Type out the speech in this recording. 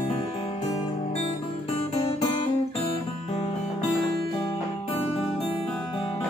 (no speech)